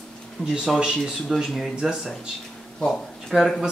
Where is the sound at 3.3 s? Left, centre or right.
Centre.